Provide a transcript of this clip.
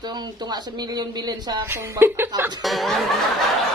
Tunga sa milyon bilin sa akong bank account.